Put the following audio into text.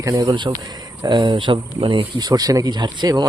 এখানে এখন সব মানে কি সর্ষে নাকি ঝাড়ছে এবং।